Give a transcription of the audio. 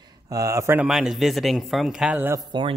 A friend of mine is visiting from California.